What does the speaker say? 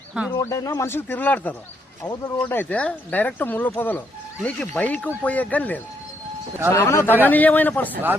ఈ రోడ్డు అయినా మనుషులు తిరుగులాడతారు. అవతల రోడ్డు అయితే డైరెక్ట్ ముళ్ళ పొదలు, నీకు బైక్ పోయే కానీ లేదు. చాలా దయనీయమైన పరిస్థితి.